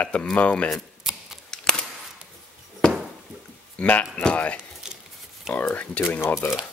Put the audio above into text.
At the moment, Matt and I are doing all the